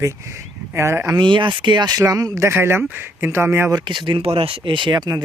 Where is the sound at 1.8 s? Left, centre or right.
Right.